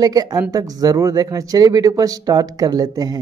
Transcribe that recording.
लेकर अंत तक जरूर देखना। चलिए वीडियो को स्टार्ट कर लेते हैं।